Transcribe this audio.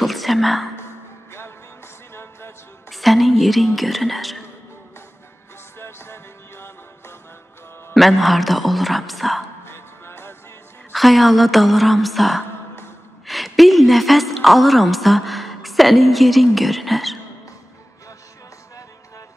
Çəmən, sənin yerin görünür. Mən harda oluramsa, xəyala dalıramsa, bil nəfəs alıramsa, sənin yerin görünür.